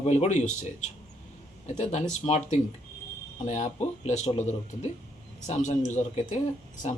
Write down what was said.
Mobile కూడా use చేయొచ్చు. అయితే దాన్ని స్మార్ట్ థింగ్ అనే యాప్ ప్లే స్టోర్లో దొరుకుతుంది. శాంసంగ్ యూజర్కి అయితే.